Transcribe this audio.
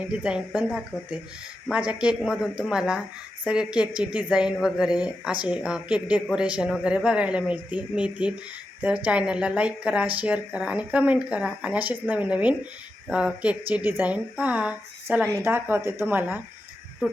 Design पण दाखवते. माझ्या केकमधून तुम्हाला सगळे केकची डिझाईन वगैरे असे केक डेकोरेशन वगैरे बघायला मिळतील. तर चॅनलला लाईक करा, शेअर करा आणि कमेंट करा आणि असेच नवीन नवीन केकची डिझाईन पहा. चला, मी दाखवते तुम्हाला.